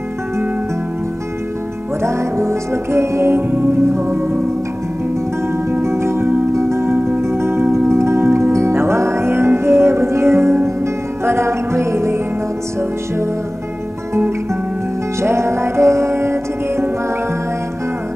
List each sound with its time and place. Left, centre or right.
2.0 s music: right
3.4 s music: right
3.9 s music: right
5.7 s music: right
15.2 s music: right